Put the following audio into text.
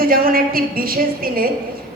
যেমন একটি বিশেষ দিনে।